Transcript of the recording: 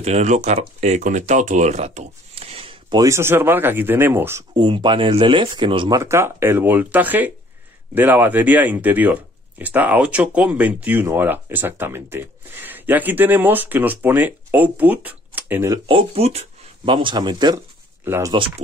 Tenerlo conectado todo el rato. Podéis observar que aquí tenemos un panel de LED que nos marca el voltaje de la batería interior. Está a 8,21 ahora exactamente. Y aquí tenemos que nos pone output. En el output vamos a meter las dos.